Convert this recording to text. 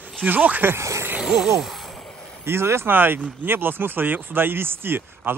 Снежок. Воу-воу. И, соответственно, не было смысла сюда и везти. А